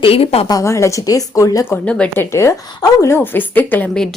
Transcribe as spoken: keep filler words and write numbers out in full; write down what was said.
தேவி பாப்பாவை அழைச்சிட்டு ஸ்கூல்ல கொண்டு விட்டுட்டு அவங்களும் ஆஃபீஸ்க்கு கிளம்பிடுறாங்க.